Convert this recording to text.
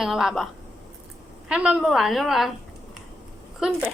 งละว่าบ่ ให้มันบ่หวานละว่า ขึ้นไป